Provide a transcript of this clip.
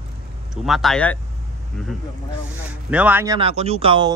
Chú mát tay đấy. Nếu mà anh em nào có nhu cầu.